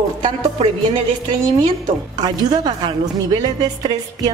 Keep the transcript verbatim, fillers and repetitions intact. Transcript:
Por tanto, previene el estreñimiento. Ayuda a bajar los niveles de estrés y